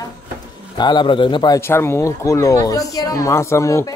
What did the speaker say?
Ah, la proteína para echar músculos. Yo quiero masa muscular.